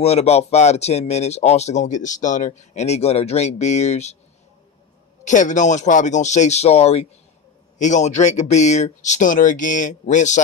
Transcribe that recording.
Run about 5 to 10 minutes. Austin gonna get the stunner, and he gonna drink beers. Kevin Owens probably gonna say sorry. He gonna drink the beer, stunner again, rinse.